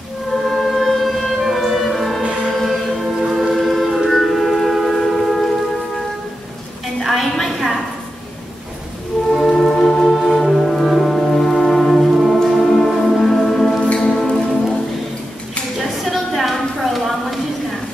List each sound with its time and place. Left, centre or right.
0.5 s music: centre
3.3 s train: centre
4.9 s music: centre
7.0 s a sound: centre
9.3 s music: centre
9.8 s music: centre
13.8 s music: left
14.1 s music: centre
16.0 s a sound: centre